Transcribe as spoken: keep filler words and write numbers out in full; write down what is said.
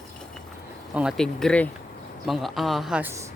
Mga tigre, mga ahas.